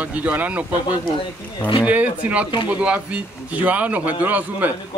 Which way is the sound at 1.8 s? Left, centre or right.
Centre.